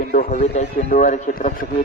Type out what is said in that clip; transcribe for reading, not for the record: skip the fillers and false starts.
चेंडू हवेत आहे, चेंडूवर क्षेत्ररक्षक.